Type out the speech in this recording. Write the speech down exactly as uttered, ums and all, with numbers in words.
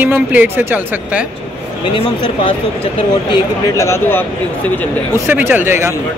Minimum plate से चल सकता है? मिनिमम सर पाँच सौ पचहत्तर वोट की एक ही प्लेट लगा दो आप, उससे भी चल जाएगा। उससे भी चल जाएगा।